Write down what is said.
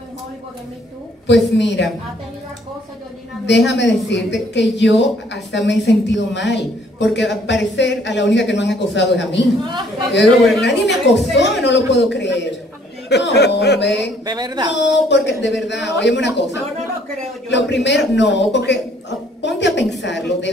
En Hollywood de Me Too. Pues mira, ¿Ha tenido acoso, Georgina? Déjame decirte que yo hasta me he sentido mal, porque al parecer a la única que no han acosado es a mí. Yo digo, bueno, nadie me acosó, no lo puedo creer. No, hombre. ¿De verdad? No, porque de verdad, óyeme una cosa. No, no lo creo yo. Lo primero, no, porque ponte a pensarlo.